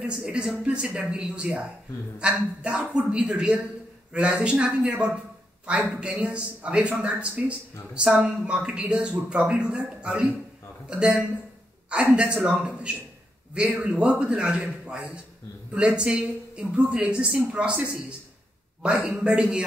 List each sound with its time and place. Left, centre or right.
0.2 s a man's voice: centre
12.2 s a man's voice: centre